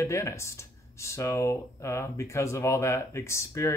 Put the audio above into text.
A dentist. So because of all that experience,